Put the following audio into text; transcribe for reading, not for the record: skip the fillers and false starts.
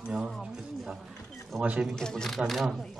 좋겠습니다. 영화 재밌게 보셨다면.